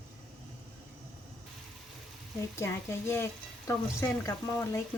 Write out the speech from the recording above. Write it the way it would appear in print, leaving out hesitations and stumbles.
ยายจ๋าจะแยกต้มเส้นกับหม้อเล็ก